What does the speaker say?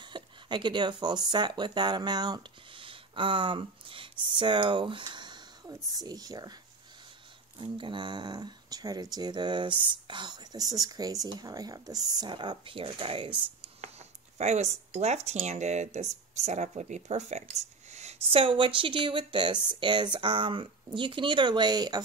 I could do a full set with that amount. So let's see here. I'm gonna try to do this. Oh, this is crazy how I have this set up here, guys. If I was left-handed, this setup would be perfect. So what you do with this is you can either lay a